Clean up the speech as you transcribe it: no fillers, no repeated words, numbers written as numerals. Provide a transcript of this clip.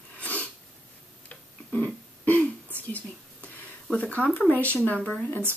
Excuse me. With a confirmation number and